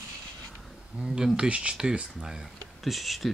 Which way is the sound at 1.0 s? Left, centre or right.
Right.